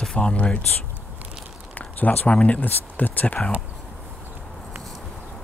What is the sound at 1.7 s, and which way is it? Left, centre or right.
Speech, left.